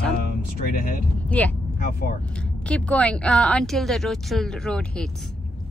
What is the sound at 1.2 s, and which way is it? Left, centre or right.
Speech, centre.